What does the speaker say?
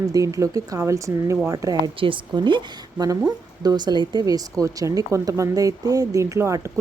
దీంట్లోకి కావాల్సినన్ని water add చేసుకొని మనము దోశలు అయితే వేసుకోవచ్చండి. కొంతమంది అయితే దీంట్లో అటుకులు.